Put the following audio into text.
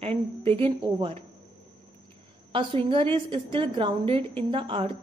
And begin over. A swinger is still grounded in the earth.